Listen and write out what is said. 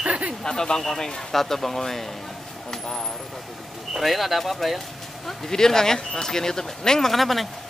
Tato Bang Komeng. Tato Bang Komeng. Taruh tato di Brian ada apa, Brian? Di videoin Kang ya, masukin YouTube. Neng makan apa, Neng?